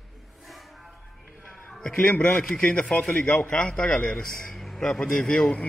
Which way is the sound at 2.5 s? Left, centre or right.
Left.